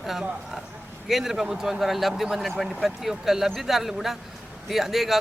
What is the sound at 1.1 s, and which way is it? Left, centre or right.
Speech, centre.